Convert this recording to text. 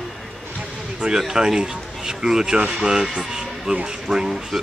We got tiny screw adjustments and little springs that